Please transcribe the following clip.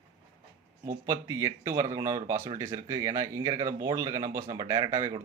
38 வரதுக்கு உண்டான ஒரு பாசிபிலிட்டிஸ் இருக்குது. ஏன்னா இங்கே இருக்கிற போர்டில் இருக்க நம்பர்ஸ் நம்ம டேரெக்டாகவே.